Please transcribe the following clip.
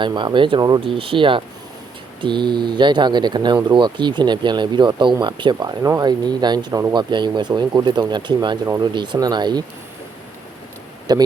တိုင်းပါပဲ။ကျွန်တော်တို့ဒီရှေ့ကဒီရိုက်ထားခဲ့တဲ့ဂဏန်းကိုတို့က key ဖြစ်နေပြန်လဲပြီးတော့သုံးမှာဖြစ်ပါတယ်နော်အဲ့ဒီနည်းတိုင်းကျွန်တော်တို့ကပြန်ယူမယ်ဆိုရင်913ညထိမှကျွန်တော်တို့ဒီ12နာရီ။